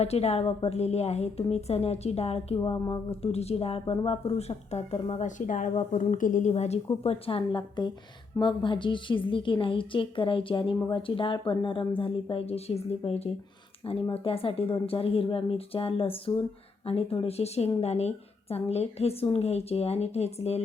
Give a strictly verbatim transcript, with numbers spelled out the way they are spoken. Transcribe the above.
मुगाची डाळ वापरलेली आहे. तुम्ही चण्याची डाळ किंवा मग तुरीची डाळ पण वापरू शकता. तर मग अशी डाळ वापरून केलेली भाजी खूपच छान लागते. मग भाजी शिजली की नाही चेक करायची आणि मुगाची डाळ पण नरम झाली पाहिजे, शिजली पाहिजे. आणि मग त्यासाठी दोन चार हिरव्या मिरच्या, लसूण आणि थोडेसे शेंगदाणे चांगले ठेचून घ्यायचे आणि ठेचलेले.